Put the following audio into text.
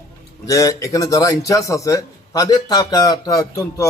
যে এখানে যারা ইনচার্জ আছে তাদের থাকাটা অত্যন্ত।